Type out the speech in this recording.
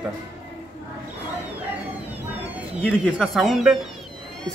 ये देखिए इसका साउंड।